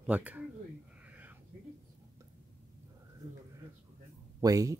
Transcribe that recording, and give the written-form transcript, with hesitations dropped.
Look. Wait.